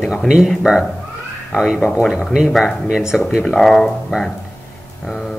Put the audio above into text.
ទាំងអស់គ្នាបាទ ឲ្យបងប្អូនទាំងអស់គ្នាបាទមានសុខភាពល្អបាទ។